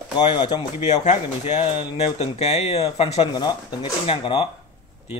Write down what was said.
Coi vào trong một cái video khác thì mình sẽ nêu từng cái function của nó, từng cái tính năng của nó. Thì.